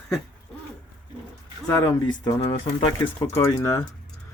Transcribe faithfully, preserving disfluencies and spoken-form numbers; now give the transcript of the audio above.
Zarąbiste, one są takie spokojne.